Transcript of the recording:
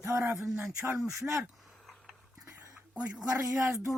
Tarafından çalmışlar. Karıcağız.